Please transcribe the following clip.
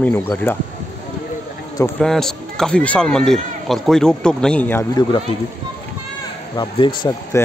गढ़ड़ा। तो फ्रेंड्स काफ़ी विशाल मंदिर और कोई रोक टोक नहीं यहाँ वीडियोग्राफी की। और आप देख सकते।